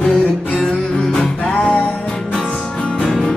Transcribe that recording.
Picking the fights.